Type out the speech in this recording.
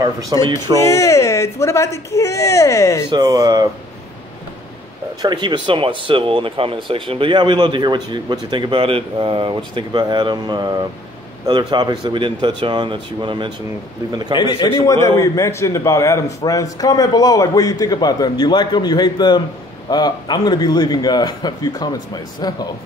For some of you trolls. Kids? What about the kids? So, try to keep it somewhat civil in the comment section. But yeah, we love to hear what you think about it, what you think about Adam, other topics that we didn't touch on that you want to mention, leave in the comment section below. Anyone that we mentioned about Adam's friends, comment below, like what you think about them. You like them, you hate them. I'm going to be leaving a few comments myself.